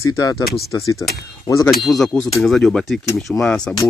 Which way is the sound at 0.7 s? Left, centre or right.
Left.